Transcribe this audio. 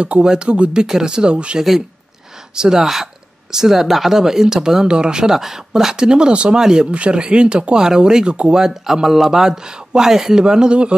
Koowaad ka gudbi kara, sida uu sheegay. Sida dhacdaba inta badan doorashada madaxtinimada Soomaaliya, musharaxiinta ku hara wareega koowaad ama labaad waxay xildhibaanadu u.